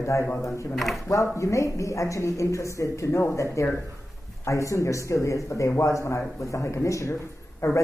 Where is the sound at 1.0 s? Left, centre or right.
Left.